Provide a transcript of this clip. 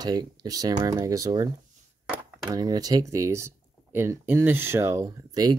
Take your Samurai Megazord, and I'm going to take these, and in the show, they